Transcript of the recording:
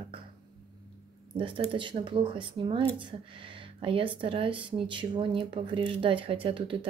Достаточно плохо снимается, а я стараюсь ничего не повреждать, хотя тут и так.